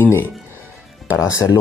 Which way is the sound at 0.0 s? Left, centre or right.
Left.